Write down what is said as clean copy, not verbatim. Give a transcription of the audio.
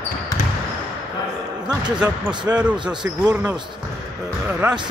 Znači za atmosferu, za sigurnost,